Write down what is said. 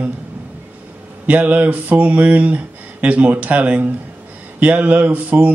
Yellow full moon is more telling. Yellow full